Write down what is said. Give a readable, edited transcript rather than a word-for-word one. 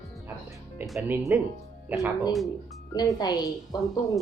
ครับเป็นปลานิลนึ่งนะครับผม นึ่งใส่กวางตุ้ง